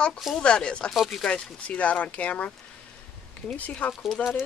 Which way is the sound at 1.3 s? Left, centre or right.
Left.